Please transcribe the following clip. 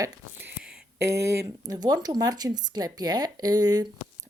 Włączył Marcin w sklepie.